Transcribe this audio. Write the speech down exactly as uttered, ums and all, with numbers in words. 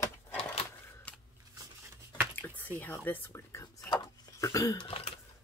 Let's see how this one comes out.